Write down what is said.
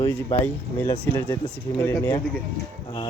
ওই যে ভাই মেলা সিলেট যাইতেছি ফ্যামিলি নিয়ে।